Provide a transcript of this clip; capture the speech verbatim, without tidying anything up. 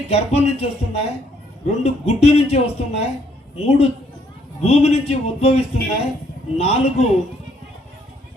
గర్భం నుంచి వస్తున్నాయి, రెండు గుడ్డు నుంచి వస్తున్నాయి, మూడు భూమి నుంచి ఉద్భవిస్తున్నాయి, నాలుగు.